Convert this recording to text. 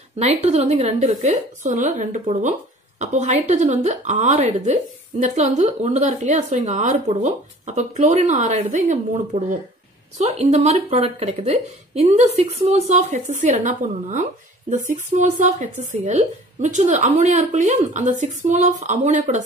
Nitrogen வந்து இங்க 2 இருக்கு. ஸோ அதனால 2 போடுவோம். அப்போ ஹைட்ரஜன் வந்து 6 ஆயிடுது. இந்த இடத்துல வந்து 1 தான் இருக்கு இல்லையா? ஸோ இங்க 6 போடுவோம். அப்போ குளோரின் 6 ஆயிடுது, இங்க 3 போடுவோம். ஸோ இந்த மாதிரி ப்ராடக்ட் கிடைக்குது. இந்த 6 moles of HCl என்ன பண்ணணும்னா, இந்த 6 moles of HCl மிச்சம் இந்த அமோனியா இருக்கு இல்லையா, அந்த 6 mole of ammonia கூட.